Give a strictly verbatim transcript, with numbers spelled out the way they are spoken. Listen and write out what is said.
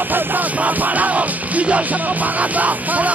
Fantasma parados, millóns de propaganda. Para.